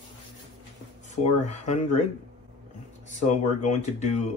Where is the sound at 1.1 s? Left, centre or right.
Centre.